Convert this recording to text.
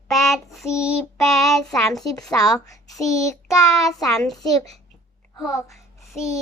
8 4 8 32 4 9 36 4